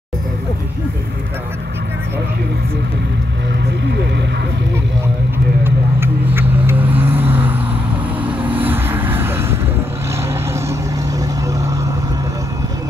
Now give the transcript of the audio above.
Další rozdíl, který je.